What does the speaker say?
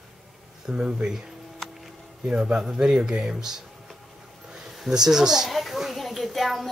The movie. You know, about the video games. And this is How the heck are we gonna get down